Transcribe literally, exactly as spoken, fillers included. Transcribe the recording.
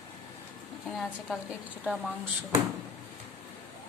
এখানে আছে কালকে কিছুটা মাংস।